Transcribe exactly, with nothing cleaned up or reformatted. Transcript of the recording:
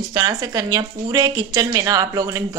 इस तरह से करनी है पूरे किचन में ना आप लोगों ने।